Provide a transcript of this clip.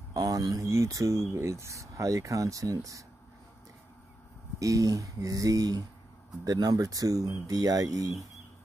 On YouTube, it's Higher Conscience EZ, the number 2 DIE.